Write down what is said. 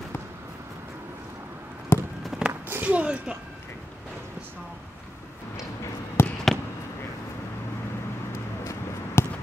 うわ、いった。